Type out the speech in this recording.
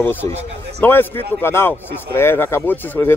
Vocês. Não é inscrito no canal? Se inscreve. Acabou de se inscrever.